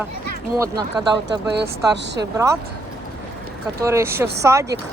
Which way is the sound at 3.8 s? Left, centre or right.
Centre.